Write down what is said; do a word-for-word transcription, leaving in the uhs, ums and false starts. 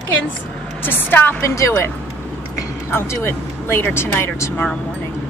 Seconds to stop and do it. I'll do it later tonight or tomorrow morning.